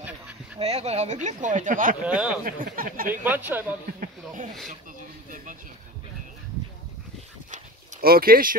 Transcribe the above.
Ja, Gott, haben wir Glück heute, wa? Ja, wegen Bandscheibe hab ich nicht genommen. Okay, schön.